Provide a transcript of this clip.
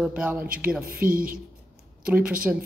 Balance, you get a fee, 3%